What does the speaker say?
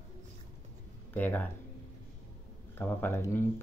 Bhekani. Ngababhala.